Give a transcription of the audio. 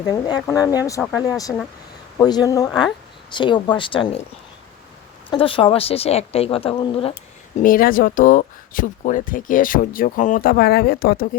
কিন্তু এখন আর ম্যাম সকালে আসে না, ওই জন্য আর সেই অভ্যাসটা নেই। তো সবার শেষে একটাই কথা বন্ধুরা, মেয়েরা যত চুপ করে থেকে সহ্য ক্ষমতা বাড়াবে তত।